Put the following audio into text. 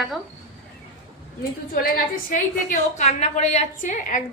দেখো মিতু চলে গেছে, সেই থেকে ও কান্না করে যাচ্ছে।